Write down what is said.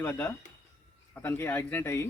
వద్ద అతనికి యాక్సిడెంట్ అయ్యి.